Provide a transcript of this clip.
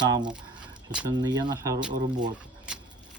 Само, що це не є наша робота.